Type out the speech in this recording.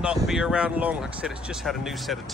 Not be around long. Like I said, it's just had a new set of